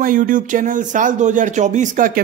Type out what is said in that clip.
My YouTube channel. साल 2024 का।